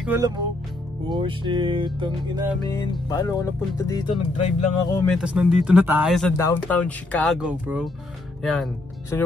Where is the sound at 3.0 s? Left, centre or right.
Centre.